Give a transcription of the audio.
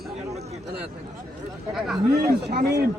Mim Shamim.